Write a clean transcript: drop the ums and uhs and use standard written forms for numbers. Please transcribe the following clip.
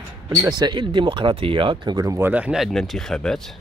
بالمسائل الديمقراطية. كنقول لهم voilà، حنا عندنا انتخابات.